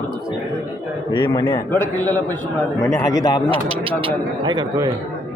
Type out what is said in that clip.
हे म्हणे. गड किल्ल्याला पैसे मिळाले. म्हणे हागी दाब ना. का मिळाले नाही? काय करतोय?